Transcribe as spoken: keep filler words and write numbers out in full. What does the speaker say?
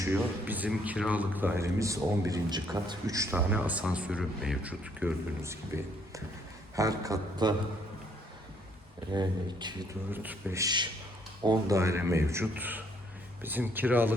Bizim kiralık dairemiz on birinci kat. üç tane asansörü mevcut gördüğünüz gibi. Her katta iki, dört, beş, on daire mevcut. Bizim kiralık